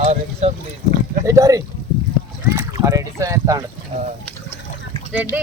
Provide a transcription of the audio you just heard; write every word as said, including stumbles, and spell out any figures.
Reddy. Reddy.